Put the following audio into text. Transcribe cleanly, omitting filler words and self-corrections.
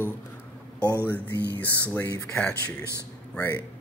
All of these slave catchers, right?